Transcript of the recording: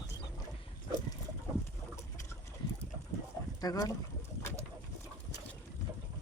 Tagal.